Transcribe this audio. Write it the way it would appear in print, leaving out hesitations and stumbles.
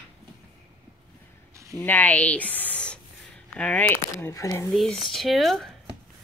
Nice. All right, let me put in these two.